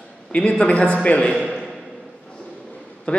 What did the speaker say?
Ini terlihat sepele.